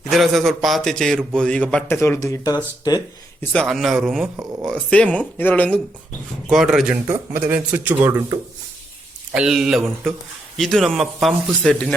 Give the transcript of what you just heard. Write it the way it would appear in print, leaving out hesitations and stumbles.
ಇದರಲ್ಲಿ ಸಹ ಸ್ವಲ್ಪ ಆಚೆ ಈಚೆ ಇರ್ಬೋದು. ಈಗ ಬಟ್ಟೆ ತೊಳೆದು ಇಟ್ಟದಷ್ಟೇ. ಇದು ಸಹ ಅನ್ನ ರೂಮು ಸೇಮು. ಇದರಲ್ಲಿ ಒಂದು ಗೋಡ್ರೇಜ್ ಉಂಟು, ಮತ್ತೆ ಒಂದು ಸ್ವಿಚ್ ಬೋರ್ಡ್ ಉಂಟು, ಎಲ್ಲ ಉಂಟು. ಇದು ನಮ್ಮ ಪಂಪ್ ಸೆಟ್ಟಿನ.